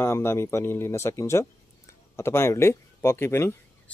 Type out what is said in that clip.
आम्दानी पनि लिन सकिन्छ। तपाईहरुले पक्कै पनि।